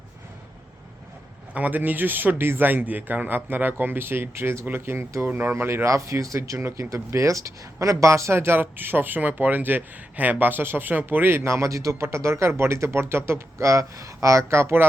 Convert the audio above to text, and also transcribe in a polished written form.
আমাদের নিজস্ব ডিজাইন দিয়ে, কারণ আপনারা কম বেশি এই ড্রেসগুলো কিন্তু নর্মালি রাফ ইউজের জন্য কিন্তু বেস্ট। মানে বাসায় যারা সবসময় পরেন যে হ্যাঁ বাসায় সবসময় পরি, নামাজি দোপাট্টা দরকার, বডিতে পর্যাপ্ত কাপড়।